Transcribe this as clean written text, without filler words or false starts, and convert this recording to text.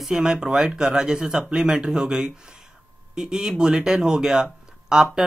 ICMAI provide कर रहा है, जैसे सप्लीमेंट्री हो गई, ई बुलेटिन हो गया, आफ्टर।